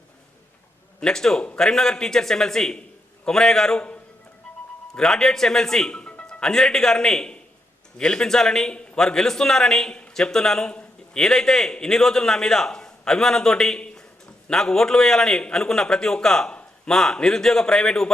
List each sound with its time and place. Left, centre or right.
0.9 s a man's voice: centre
3.8 s a man's voice: left
4.9 s a man's voice: centre